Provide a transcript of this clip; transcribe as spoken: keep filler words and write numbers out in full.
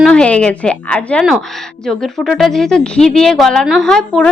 হয়ে গেছে। আর জানো, যজ্ঞের ফুটোটা যেহেতু ঘি দিয়ে গলানো হয়, পুরো।